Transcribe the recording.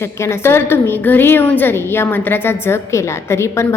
शक्य नसेल तर तुम्ही घरी येऊन जरी या मंत्राचा जप केला तरी पण.